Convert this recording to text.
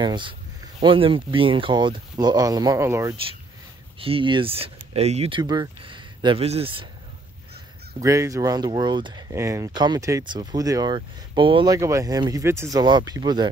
Channels. One of them being called Lamont at Large. He is a YouTuber that visits graves around the world and commentates of who they are. But what I like about him, he visits a lot of people that